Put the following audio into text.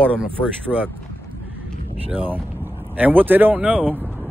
On the first truck. So, and what they don't know,